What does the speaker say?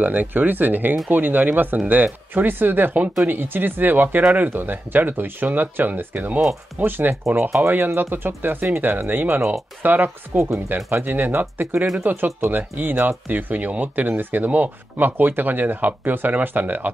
がね、距離数に変更になりますんで、距離数で本当に一律で分けられるとね、JAL と一緒になっちゃうんですけども、もしね、このハワイアンだとちょっと安いみたいなね、今のスターラックス航空みたいな感じに、ね、なってくれるとちょっとね、いいなっていうふうに思ってるんですけども、まあこういった感じでね、発表されましたので、